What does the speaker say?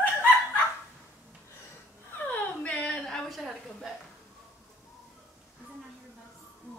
Oh man, I wish I had to come back. Isn't my hair best?